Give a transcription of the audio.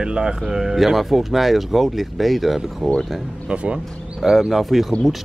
Hele lage... Ja, maar volgens mij is rood licht beter, heb ik gehoord. Hè? Waarvoor? Nou, voor je.